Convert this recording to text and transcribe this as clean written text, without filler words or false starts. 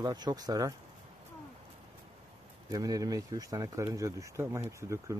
Çok sarar. Demin elime 2-3 tane karınca düştü ama hepsi dökülmüş.